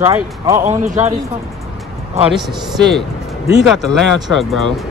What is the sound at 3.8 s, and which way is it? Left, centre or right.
Speech, centre.